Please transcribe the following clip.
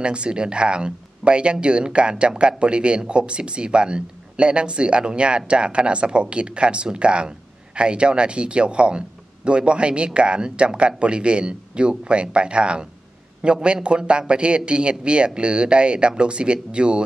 ໜັງສືເດີນທາງ, ໃບຢັ້ງຢືນການຈຳກັດບໍລິເວນຄົບ 14 ວັນ ແລະ ໜັງສືອະນຸຍາດຈາກຄະນະສະເພາະກິດຂັ້ນສູນກາງ ໃຫ້ເຈົ້າໜ້າທີ່ກ່ຽວຂ້ອງ, ໂດຍບໍ່ໃຫ້ມີການຈຳກັດບໍລິເວນຢູ່ແຂວງປາຍທາງ. ຍົກເວັ້ນຄົນຕ່າງປະເທດທີ່ເຮັດວຽກ ຫຼື ໄດ້ດຳລົງຊີວິດຢູ່